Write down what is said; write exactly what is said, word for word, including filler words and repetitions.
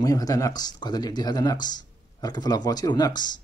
المهم هذا ناقص، هذا اللي عندي هذا ناقص، راكب في la voiture وناقص.